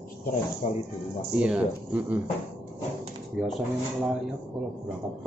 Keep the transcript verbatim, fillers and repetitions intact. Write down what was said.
Stres kali di rumah terus Iya. ya. Mm-mm. Biasanya ngelayap kalau berangkat.